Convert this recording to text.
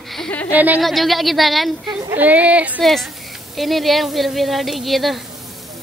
Nengok juga kita kan. Wes, wes. Ini dia yang viral-viral di IG tuh.